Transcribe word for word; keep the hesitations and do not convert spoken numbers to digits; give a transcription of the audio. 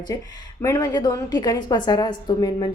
Main म्हणजे दोन ठिकाणीच पसारा असतो मेन म्हणजे.